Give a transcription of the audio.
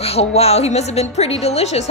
Oh wow, he must have been pretty delicious,